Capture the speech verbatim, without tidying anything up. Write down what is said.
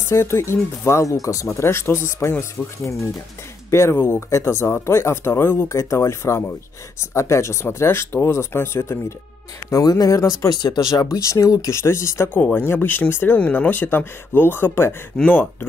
Советую им два лука, смотря что заспавнилось в их мире. Первый лук это золотой, а второй лук это вольфрамовый. Опять же, смотря что заспавнилось в этом мире. Но вы, наверное, спросите, это же обычные луки, что здесь такого? Они обычными стрелами наносят там лол хп. Но,